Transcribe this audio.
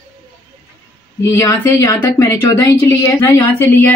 ये यहाँ से यहाँ तक मैंने 14 इंच ली है ना, यहाँ से लिया।